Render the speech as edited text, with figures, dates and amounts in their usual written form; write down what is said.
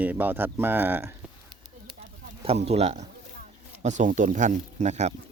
บ่าวทัดมา ทำธุระ มาส่งต้นพันธุ์นะครับ